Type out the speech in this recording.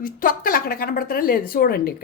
తొక్కలు అక్కడ కనబడతారా లేదు చూడండి.